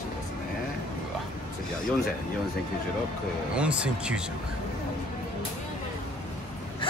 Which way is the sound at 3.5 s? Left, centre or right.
Centre.